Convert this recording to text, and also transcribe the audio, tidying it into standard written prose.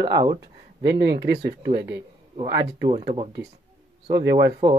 Out, then you increase with 2 again. You add 2 on top of this. So there was 4.